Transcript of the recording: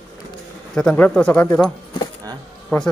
Cat yang gelap tuh saya ganti toh? Hah? Proses.